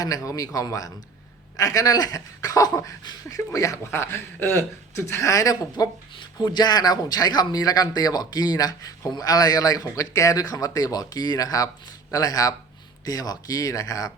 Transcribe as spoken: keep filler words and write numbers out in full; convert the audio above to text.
นะเขาก็มีความหวัง อ่ะก็นั่นแหละ ก็ ไม่อยากว่า เออ สุดท้ายนะผมก็พูดยากนะ ผมใช้คำนี้แล้วกันเตียบอกกี้นะ ผมอะไรอะไรผมก็แก้ด้วยคำว่าเตียบอกกี้นะครับ นั่นแหละครับ เตียบอกกี้นะครับ